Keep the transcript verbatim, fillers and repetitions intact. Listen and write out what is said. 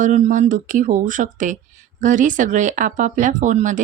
मन दुःखी होऊ शकते. घरी सगळे आपापल्या फोनमध्ये.